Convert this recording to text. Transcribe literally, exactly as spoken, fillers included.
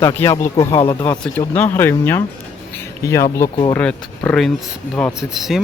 Так, яблуко Гала двадцять одна гривня. Яблуко Red Prince двадцять сім.